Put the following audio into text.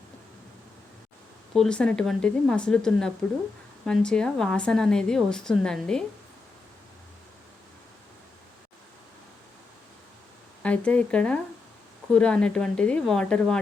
పులుసు అనేటువంటిది మసులుతున్నప్పుడు మంచిగా వాసన అనేది వస్తుందండి. అయితే ఇక్కడ కూర అనేటువంటిది వాటర్.